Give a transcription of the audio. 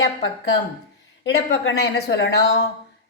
இடப்பக்கம். இடப்பக்கம்னா என்ன சொல்லணும்?